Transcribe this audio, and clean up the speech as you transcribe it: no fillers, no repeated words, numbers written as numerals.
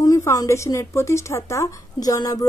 ভূমি ফাউন্ডেশনের প্রতিষ্ঠাতা জনাব।